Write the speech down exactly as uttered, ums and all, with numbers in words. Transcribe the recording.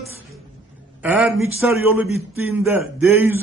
Eğer Niksar yolu bittiğinde D yüz.